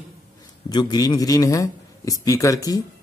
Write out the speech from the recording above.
जो green green है speaker की।